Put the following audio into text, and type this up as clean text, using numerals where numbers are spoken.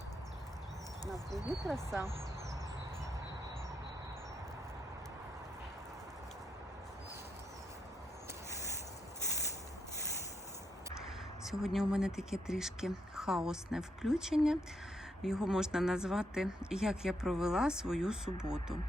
Навкруги краса. Сьогодні у мене таке трішки хаосне включення. Його можна назвати «Як я провела свою суботу».